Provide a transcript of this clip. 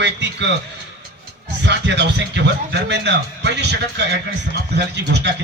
वैयक्तिक 7 या धावसंख्येवर. दरम्यान पहिले षटक या ठिकाणी समाप्त झाल्याची घोषणा केली.